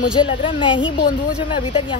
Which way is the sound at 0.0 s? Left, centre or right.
Centre.